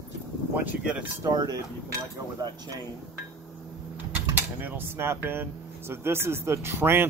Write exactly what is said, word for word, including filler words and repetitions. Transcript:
Once you get it started, you can let go of that chain and it'll snap in. So this is the trans.